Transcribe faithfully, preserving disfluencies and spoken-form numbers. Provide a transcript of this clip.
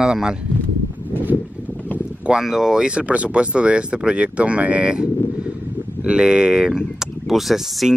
Nada mal. Cuando hice el presupuesto de este proyecto me le puse cinco.